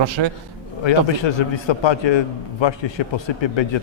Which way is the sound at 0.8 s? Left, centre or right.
Left.